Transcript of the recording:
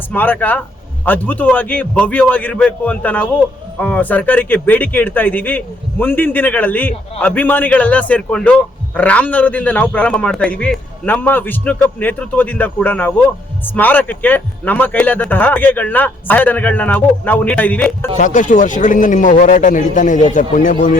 ಸ್ಮಾರಕ ಅದ್ಭುತವಾಗಿ ಭವ್ಯವಾಗಿರಬೇಕು ಅಂತ ನಾವು ಸರ್ಕಾರಕ್ಕೆ ಬೇಡಿಕೆ ಇಡ್ತಾ ಇದ್ದೀವಿ. ಮುಂದಿನ ದಿನಗಳಲ್ಲಿ ಅಭಿಮಾನಿಗಳೆಲ್ಲ ಸೇರ್ಕೊಂಡು ರಾಮನಗರದಿಂದ ನಾವು ಪ್ರಾರಂಭ ಮಾಡ್ತಾ ಇದೀವಿ. ನಮ್ಮ ವಿಷ್ಣು ಕಪ್ ನೇತೃತ್ವದಿಂದ ಕೂಡ ನಾವು ಸ್ಮಾರಕಕ್ಕೆ ನಮ್ಮ ಕೈಲಾದಂತಹ ಕೊಡುಗೆಗಳನ್ನ, ಸಹಾಯಧನಗಳನ್ನ ನಾವು ನೀಡ್ತಾ ಇದೀವಿ. ಸಾಕಷ್ಟು ವರ್ಷಗಳಿಂದ ನಿಮ್ಮ ಹೋರಾಟ ನಡೀತಾನೆ ಇದೆ ಸರ್, ಪುಣ್ಯಭೂಮಿ.